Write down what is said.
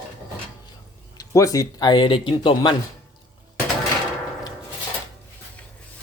กว่าสิไอได้กินต้มมัน